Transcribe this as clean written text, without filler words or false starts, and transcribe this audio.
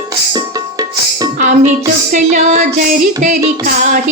आम्ही चुकलो जरी तरी काही.